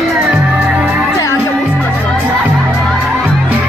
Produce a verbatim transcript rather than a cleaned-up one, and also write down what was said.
제 안경 못 쓴다, 제가.